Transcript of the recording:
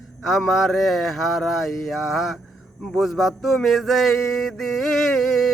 আমারে হারাইয়া বুঝবা তুমি যেই দিন।